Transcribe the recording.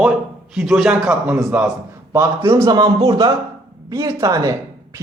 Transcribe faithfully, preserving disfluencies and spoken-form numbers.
Mol hidrojen katmanız lazım. Baktığım zaman burada bir tane